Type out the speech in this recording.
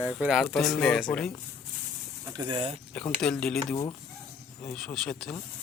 হাত পা তেল দেওয়ার পরে এখন তেল ঢেলে দিব, সর্ষের তেল।